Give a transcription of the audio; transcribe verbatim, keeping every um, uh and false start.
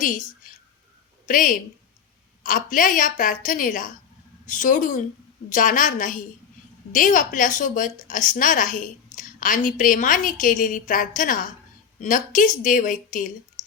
कधीच प्रेम आपल्या या प्रार्थनेला सोडून जाणार नाही. देव आपल्यासोबत असणार आहे आणि प्रेमाने केलेली प्रार्थना नक्कीच देव ऐकतील.